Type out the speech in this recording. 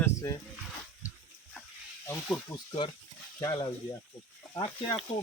છે અંકુર પુષ્કર, ખ્યાલ આવી જાય આખો આખે આખો.